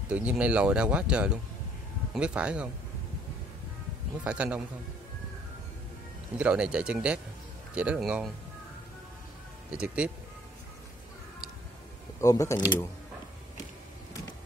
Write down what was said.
Tự nhiên hôm nay lòi ra quá trời luôn. Không biết phải không? Không biết phải Canon không? Những cái loại này chạy chân đét, chạy rất là ngon, chạy trực tiếp, ôm rất là nhiều.